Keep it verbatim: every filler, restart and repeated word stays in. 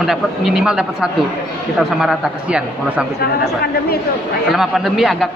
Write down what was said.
Dapat minimal dapat satu. Kita harus sama rata, kesian kalau sampai tidak dapat. Pandemi itu, Selama pandemi agak.